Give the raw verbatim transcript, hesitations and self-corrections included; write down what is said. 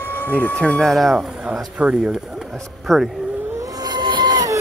Need to tune that out. Oh, that's pretty. That's pretty.